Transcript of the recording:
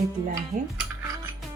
घेतलं आहे.